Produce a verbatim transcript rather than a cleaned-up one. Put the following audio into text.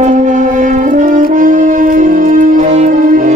(no speech)